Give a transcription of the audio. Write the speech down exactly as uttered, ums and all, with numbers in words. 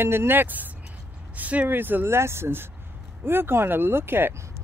In the next series of lessons, we're going to look at